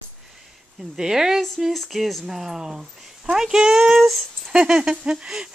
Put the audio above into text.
And there's Miss Gizmo. Hi, Giz.